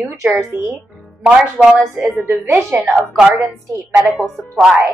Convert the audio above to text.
New Jersey. Marsh Wellness is a division of Garden State Medical Supply.